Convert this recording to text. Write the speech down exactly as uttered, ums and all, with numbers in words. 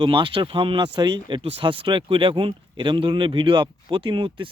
তো master farm nursery একটু subscribe করে রাখুন, এরম ধরনের ভিডিও প্রতি মুহূর্তে।